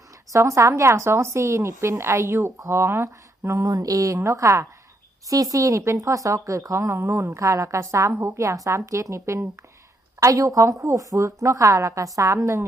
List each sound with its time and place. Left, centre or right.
0.3 s speech: right